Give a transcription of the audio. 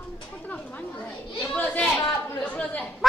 Kau tengah ke mana? 20 sen. 20 sen.